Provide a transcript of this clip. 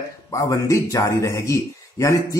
पाबंदी जारी रहेगी। यानी।